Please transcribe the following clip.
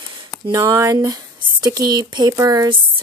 Non-sticky papers.